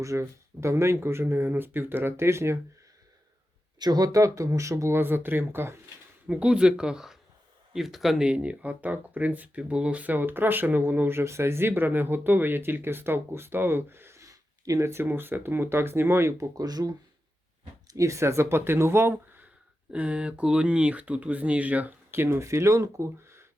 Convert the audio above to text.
Вже давненько, вже, мабуть, з півтора тижня. Чого так? Тому що була затримка в гудзиках і в тканині. А так, в принципі, було все открашено, воно вже все зібране, готове. Я тільки вставку вставив і на цьому все. Тому так знімаю, покажу. І все, запатинував. Коло ніг тут узніжжя кинув фільонку.